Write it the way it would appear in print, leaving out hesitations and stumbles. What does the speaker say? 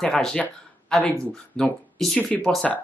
interagir avec vous. Donc, il suffit pour ça.